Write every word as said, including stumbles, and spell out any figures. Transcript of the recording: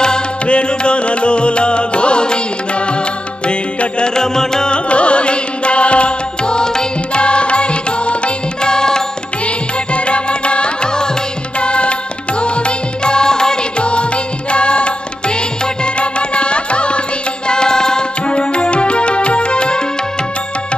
వేణుగానలోల Govinda, Venkataramana Govinda. Govinda Hari Govinda, Venkataramana Govinda, Govinda Hari Govinda, Venkataramana Govinda.